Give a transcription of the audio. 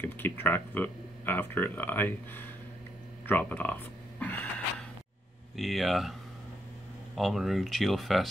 Can keep track of it after I drop it off. The Oamaru Geofest